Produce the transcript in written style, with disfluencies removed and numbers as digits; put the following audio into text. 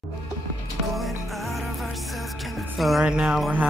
So right now we're